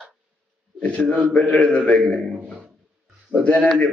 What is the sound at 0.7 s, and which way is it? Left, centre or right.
A man's voice, left.